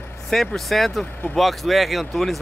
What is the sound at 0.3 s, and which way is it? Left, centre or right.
Speech, centre.